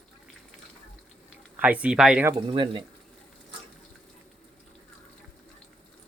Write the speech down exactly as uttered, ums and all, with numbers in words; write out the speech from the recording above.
ไข่สีไพนะครับผมเพื่อนๆเนี่ย